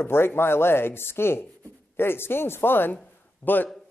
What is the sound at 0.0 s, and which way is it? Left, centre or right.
Speech, left.